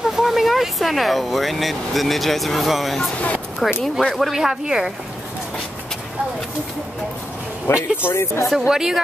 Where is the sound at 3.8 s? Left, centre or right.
Centre.